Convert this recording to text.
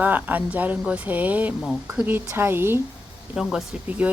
안 자른 것의 뭐 크기 차이 이런 것을 비교해.